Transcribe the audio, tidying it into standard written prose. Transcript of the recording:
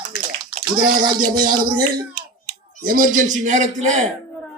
இந்திரா காந்தி அம்மையார் அவர்கள் எமர்ஜென்சி நேரத்தில்.